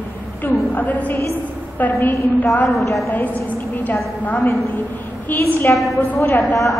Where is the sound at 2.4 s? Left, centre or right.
Left.